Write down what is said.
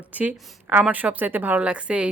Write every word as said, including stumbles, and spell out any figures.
করছি। আমার সবচাইতে ভালো লাগছে এই।